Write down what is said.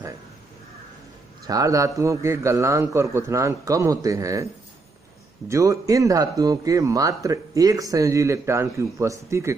हैं। क्षार धातुओं के गलनांक और क्वथनांक कम होते हैं, जो इन धातुओं के मात्र एक संयोजी इलेक्ट्रॉन की उपस्थिति के